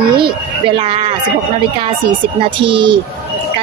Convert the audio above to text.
เวลา 16:40 น.